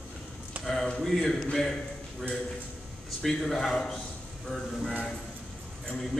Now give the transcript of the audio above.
We have met with the Speaker of the House, Virgil and I, and we